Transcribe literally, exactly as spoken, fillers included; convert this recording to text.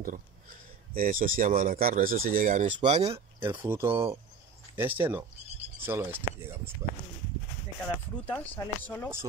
Eso se llama anacardo. Eso se llega en España. El fruto este no. Solo este llega a España. De cada fruta sale solo.